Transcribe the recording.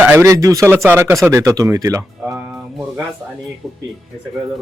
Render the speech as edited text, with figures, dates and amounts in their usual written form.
Average दिवसाला चारा कसा देता तुम्ही तिला? मुरघास आणि कुट्टी हे सगळं.